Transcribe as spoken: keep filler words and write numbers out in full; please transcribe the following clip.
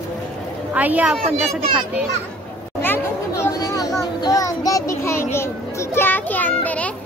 आइए आपको अंदर से दिखाते हैं। नेक्स्ट वीडियो में हम आपको अंदर दिखाएंगे कि क्या क्या अंदर है।